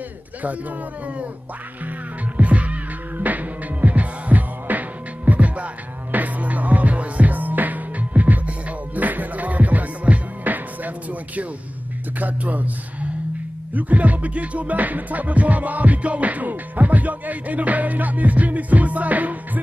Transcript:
The cut, you don't want no more. Welcome back. Listening to our voices. Oh, listening to our voices. It's F2 and Q. The Cutthroats. You can never begin to imagine the type of drama I'll be going through. At my young age, in the rage, got me extremely suicidal.